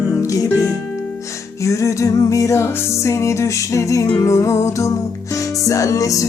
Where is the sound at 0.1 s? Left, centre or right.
Left.